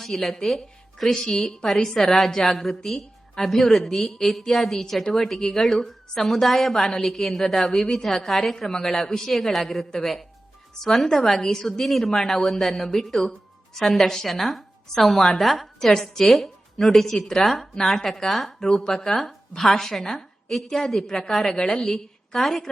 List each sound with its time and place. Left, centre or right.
0.0 s a woman's voice: centre